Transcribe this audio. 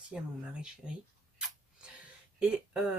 À mon mari chéri. Et